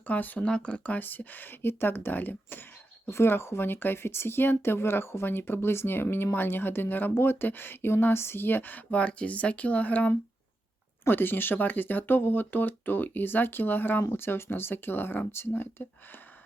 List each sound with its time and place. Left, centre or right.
0.1 s speech: left
0.4 s speech: centre
0.9 s speech: left
3.1 s speech: left
11.0 s speech: left